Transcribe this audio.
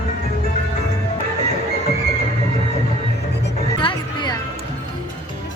Gitu ya.